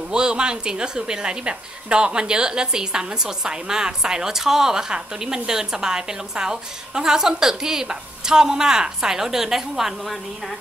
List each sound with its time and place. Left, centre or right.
0.1 s a woman's voice: centre